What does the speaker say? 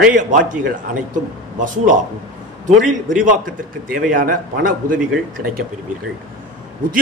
பழைய பாக்கிகள் அனைத்தும் வசூலாகும். தொழில் விரிவாக்கத்திற்கு தேவையான பண உதவிகள் கிடைக்கப் பெறுவீர்கள்.